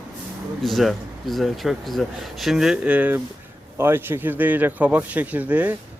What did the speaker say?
Güzel, güzel, çok güzel. Şimdi ay çekirdeği ile kabak çekirdeği.